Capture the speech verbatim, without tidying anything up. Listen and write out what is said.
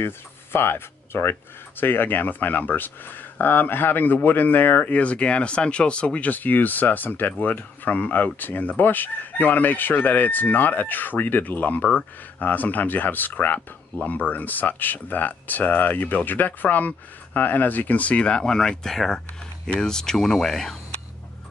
Five, sorry. See, again with my numbers. Um, having the wood in there is, again, essential, so we just use uh, some dead wood from out in the bush. You wanna make sure that it's not a treated lumber. Uh, sometimes you have scrap lumber and such that uh, you build your deck from. Uh, and as you can see, that one right there is chewing away.